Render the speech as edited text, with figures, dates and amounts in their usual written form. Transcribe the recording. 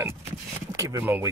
And give him a wiggle.